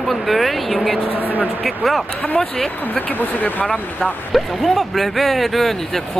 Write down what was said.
분들 이용해 주셨으면 좋겠고요. 한 번씩 검색해 보시길 바랍니다. 혼밥 레벨은 이제